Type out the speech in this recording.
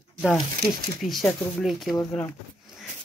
Да, 250 рублей килограмм.